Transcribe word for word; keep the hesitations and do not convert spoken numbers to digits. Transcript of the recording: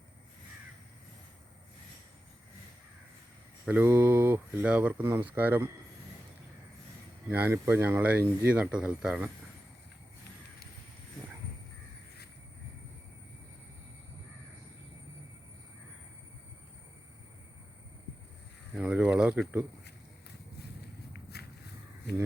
Hello, എല്ലാവർക്കും നമസ്കാരം. ഞാനിപ്പോൾ ഞങ്ങളെ ഇഞ്ചി നട്ട സ്ഥലത്താണ്. ഞങ്ങളൊരു വളമൊക്കെ ഇട്ടു. ഇനി.